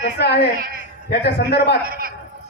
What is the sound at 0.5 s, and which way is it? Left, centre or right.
Speech, right.